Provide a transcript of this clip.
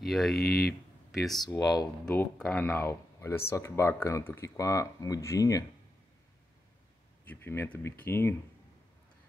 E aí, pessoal do canal, olha só que bacana, eu tô aqui com a mudinha de pimenta biquinho.